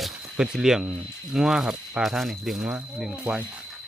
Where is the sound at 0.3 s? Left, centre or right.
Centre.